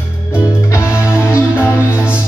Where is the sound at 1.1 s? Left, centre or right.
Left.